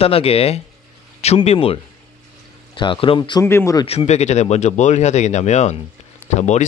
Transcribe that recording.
간단하게 준비물. 자, 그럼 준비물을 준비하기 전에 먼저 뭘 해야 되겠냐면, 자, 머리.